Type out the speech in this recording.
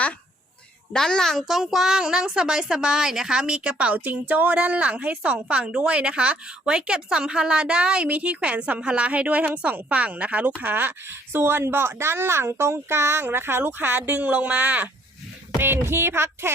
ด้านหลังกว้างๆนั่งสบายๆนะคะ มีกระเป๋าจิงโจ้ด้านหลังให้สองฝั่งด้วยนะคะ ไว้เก็บสัมภาระได้มีที่แขวนสัมภาระให้ด้วยทั้งสองฝั่งนะคะ ลูกค้า ส่วนเบาะด้านหลังตรงกลางนะคะ ลูกค้าดึงลงมา เป็นที่พักแข